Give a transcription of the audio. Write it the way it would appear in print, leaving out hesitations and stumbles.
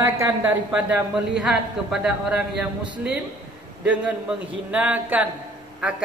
Daripada melihat kepada orang yang muslim dengan menghinakan.